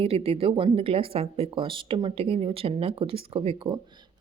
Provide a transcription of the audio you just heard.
ನೀರಿದ್ದಿದ್ದು ಒಂದು ಗ್ಲಾಸ್ ಹಾಕಬೇಕು. ಅಷ್ಟು ಮಟ್ಟಿಗೆ ನೀವು ಚೆನ್ನಾಗಿ ಕುದಿಸ್ಕೋಬೇಕು.